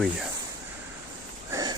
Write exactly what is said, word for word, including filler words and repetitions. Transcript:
Є.